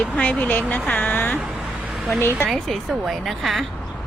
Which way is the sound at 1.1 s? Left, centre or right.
Left.